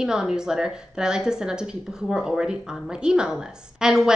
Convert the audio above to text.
Email newsletter that I like to send out to people who are already on my email list. And when